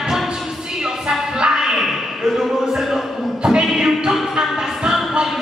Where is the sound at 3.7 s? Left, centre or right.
Centre.